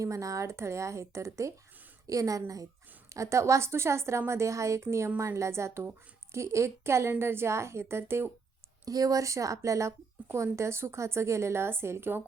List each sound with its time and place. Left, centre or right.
0.0 s speech: right
2.0 s speech: right
3.1 s a woman's voice: right
8.8 s a woman's voice: right